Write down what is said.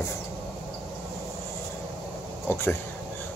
Okay.